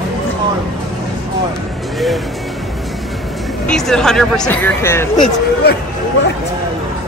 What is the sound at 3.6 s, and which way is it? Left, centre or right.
Speech, centre.